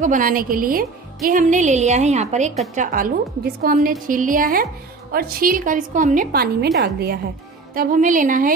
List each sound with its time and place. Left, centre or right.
0.0 s a woman's voice: right